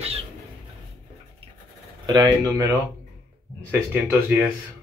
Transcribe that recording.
RAE número 610.